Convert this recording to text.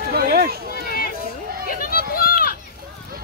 Give him a block!